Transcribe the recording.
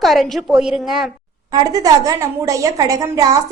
கரைஞ்சு போயிருங்க. அடுத்ததாக நம்முடைய கடகம் ராசி.